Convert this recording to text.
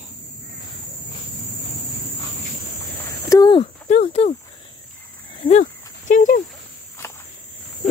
Tu, tu, tu. Tu, jom, jom.